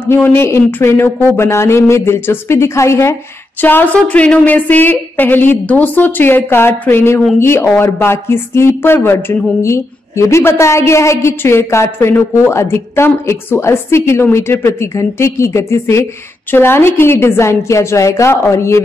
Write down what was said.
कंपनियों ने इन ट्रेनों को बनाने में दिलचस्पी दिखाई है। 400 ट्रेनों में से पहली 200 चेयर कार ट्रेनें होंगी और बाकी स्लीपर वर्जन होंगी। ये भी बताया गया है कि चेयर कार ट्रेनों को अधिकतम 180 किलोमीटर प्रति घंटे की गति से चलाने के लिए डिजाइन किया जाएगा और ये।